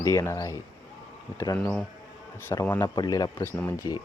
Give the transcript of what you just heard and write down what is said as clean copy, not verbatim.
येणार आहे. मित्रांनो, सर्वांना पडलेला प्रश्न म्हणजे.